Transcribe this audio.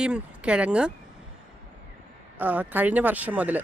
ഈ കിഴങ്ങ് കഴിഞ്ഞ വർഷം മുതൽ.